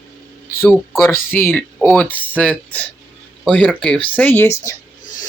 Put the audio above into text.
Цукор, сіль, оцет, огірки, все є.